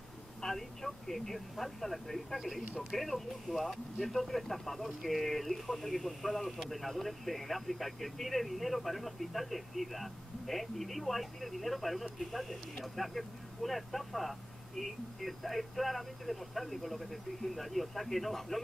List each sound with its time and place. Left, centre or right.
0.4 s speech: centre